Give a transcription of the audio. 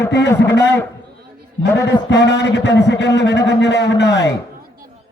పూర్తి చేసుకున్నాయి. మొదటి స్థానానికి 10 సెకండ్లు వెనకంజలో ఉన్నాయి.